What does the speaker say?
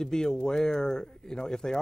To be aware, if they